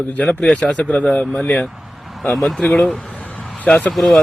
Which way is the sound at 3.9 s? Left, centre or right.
Centre.